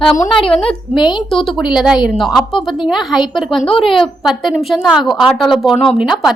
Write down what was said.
முன்னாடி வந்து மெயின் தூத்துக்குடியில் தான் இருந்தோம். அப்போ பார்த்திங்கன்னா ஹைப்பருக்கு வந்து ஒரு 10 நிமிஷம் தான் ஆகும். ஆட்டோவில் போனோம் அப்படின்னா.